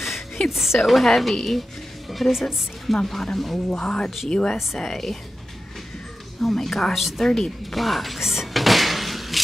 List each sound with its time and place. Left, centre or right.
0.0 s a sound: centre
0.7 s a woman's voice: centre
3.7 s speech: left
6.4 s a woman's voice: centre
6.9 s a woman's voice: centre
7.2 s speech: centre
7.7 s music: centre